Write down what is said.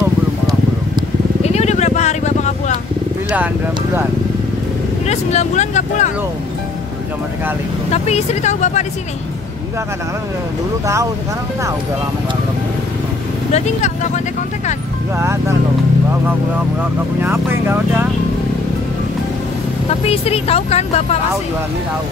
Belum pulang, belum. Ini udah berapa hari Bapak nggak pulang? 9 bulan. Udah 9 bulan nggak pulang? Belum, belum sama sekali belum. Tapi istri tahu Bapak di sini? Enggak, kadang-kadang dulu tahu, sekarang tahu, udah lama nggak ketemu. Berarti nggak kontek-kontekan? Enggak, ntar nggak punya apa, nggak ada. Tapi istri tahu kan Bapak masih? tahu Jualan ini tahu.